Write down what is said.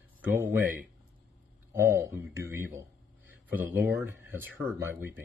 Go away, all who do evil, for the Lord has heard my weeping.